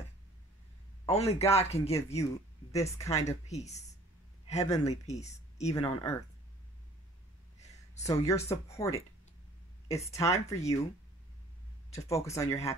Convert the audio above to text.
Only God can give you this kind of peace, heavenly peace, even on earth. So you're supported. It's time for you to focus on your happiness.